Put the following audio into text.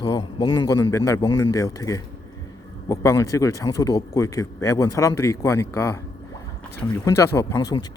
먹는 거는 맨날 먹는데 어떻게 먹방을 찍을 장소도 없고 이렇게 매번 사람들이 있고 하니까 참 혼자서 방송 찍기.